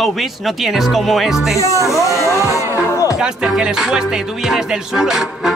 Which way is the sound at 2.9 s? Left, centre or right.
Left.